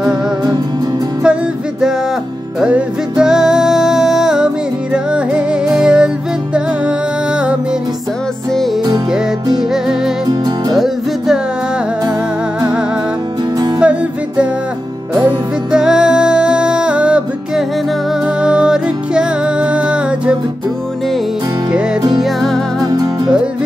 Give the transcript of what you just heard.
अलविदा अलविदा मेरी राहें, अलविदा मेरी सांसें कहती है अलविदा। अलविदा अलविदा अब कहना और क्या, जब तूने कह दिया।